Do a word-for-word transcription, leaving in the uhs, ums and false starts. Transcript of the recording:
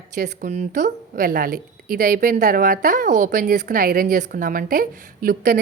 చేసుకుంటూ వెళ్ళాలి. ఇది అయిపోయిన తర్వాత ఓపెన్ చేసుకుని ఐరన్ చేసుకున్నామంటే లుక్ అనేది.